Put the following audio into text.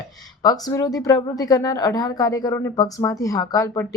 પક્ષ વિરોધી પ્રવૃત્તિ કરનાર 18 કાર્યકરોને પક્ષમાંથી હકાલપટ્ટી.